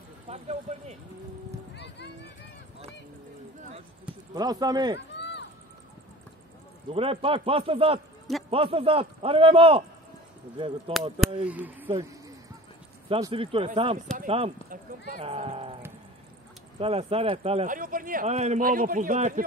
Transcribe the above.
Пак да обърни. Браво, Сами! Добре, пак, пас назад! Пас назад! Аре, Мемо! Добре, готово. Той сам си, Викторе, сам, сам! Таля, Саря, Таля. Аре, не мога да позная.